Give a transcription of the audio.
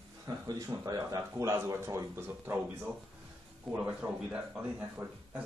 Hogy is mondta, ja, tehát kólázó vagy traubizó. Kóla vagy traubi, de a lényeg, hogy ez